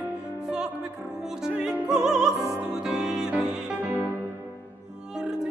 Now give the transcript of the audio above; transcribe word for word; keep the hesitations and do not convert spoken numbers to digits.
Fac me cruce custodiri.